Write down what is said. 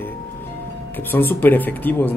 Que son súper efectivos.